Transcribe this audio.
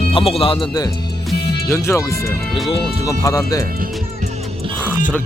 밥 먹고 나왔는데 연주를 하고 있어요. 그리고 지금 바다인데 저렇게.